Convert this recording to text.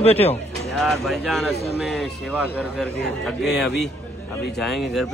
बैठे हो? यार भाईजान असल में सेवा कर करके थक गए हैं, अभी जाएंगे घर पे।